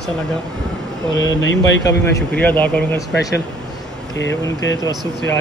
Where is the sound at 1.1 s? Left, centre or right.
Left.